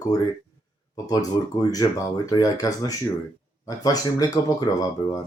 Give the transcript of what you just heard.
Kury po podwórku i grzebały, to jajka znosiły. A kwaśne mleko pokrowa była.